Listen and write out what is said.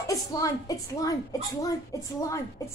It's lime, it's lime, it's lime, it's lime, it's